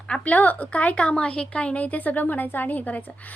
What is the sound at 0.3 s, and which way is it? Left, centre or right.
A woman's voice, left.